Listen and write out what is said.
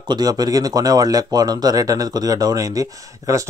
కొద్దిగా పెరిగింది, కొనేవాళ్ళు లేకపోవడంతో రేట్ అనేది కొద్దిగా డౌన్ అయింది. ఇక్కడ.